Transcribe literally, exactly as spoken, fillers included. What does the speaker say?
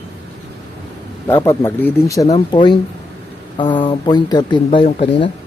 Dapat mag-reading siya ng point, uh, point thirteen ba yung kanina?